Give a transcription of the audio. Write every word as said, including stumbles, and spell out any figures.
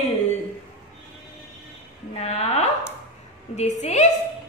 Now this is.